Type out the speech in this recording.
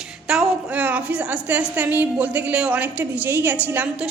তাও অফিস আস্তে আস্তে আমি বলতে গেলে অনেকটা ভিজেই গেছিলাম। তো।